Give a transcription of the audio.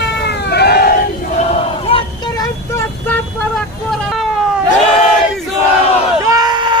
शेतकऱ्यांचा सातबारा कोरा. जय.